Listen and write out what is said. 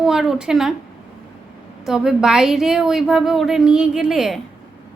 আর ওঠে না, তবে বাইরে ওইভাবে ওরে নিয়ে গেলে।